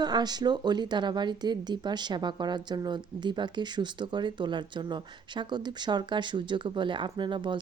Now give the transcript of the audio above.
আসলো অলি তারা বাড়িতে দীপার সেবা করার জন্য, দীপাকে সুস্থ করে তোলার জন্য। শাক্যদীপ সরকার সূর্যকে বলে, আপনারা।